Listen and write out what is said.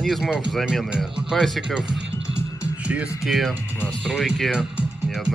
Механизмов, замены пасеков, чистки, настройки.